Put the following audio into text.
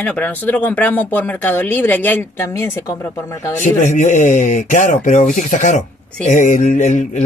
Bueno, pero nosotros compramos por Mercado Libre, allá también se compra por Mercado Libre. Pero claro, pero viste que está caro. Sí.